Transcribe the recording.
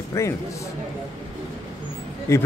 Friends. If